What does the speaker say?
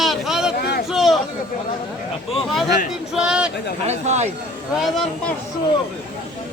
6300, 6301, 6500।